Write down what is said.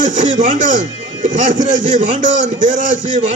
भांडण, सासऱ्याशी भांडण, देराशी भांडण.